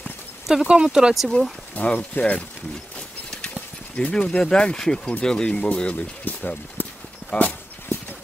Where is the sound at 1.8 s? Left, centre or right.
Left.